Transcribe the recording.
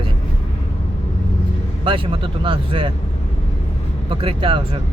Бачимо, тут у нас вже покриття вже.